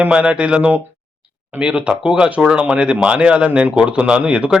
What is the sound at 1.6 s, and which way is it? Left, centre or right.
Speech, right.